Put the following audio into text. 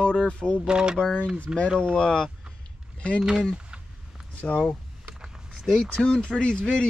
Motor, full ball bearings, metal pinion. So stay tuned for these videos.